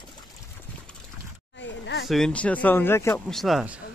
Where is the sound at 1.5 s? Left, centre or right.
Left.